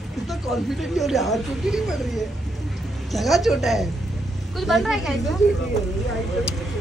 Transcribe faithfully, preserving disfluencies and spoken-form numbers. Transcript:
कितना कॉन्फिडेंट हो रहा है, छोटी नहीं पड़ रही है, जगह छोटा है। कुछ बन रहा है क्या इसमें? छोटी है।